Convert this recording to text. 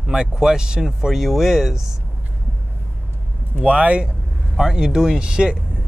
My question for you is, why aren't you doing shit?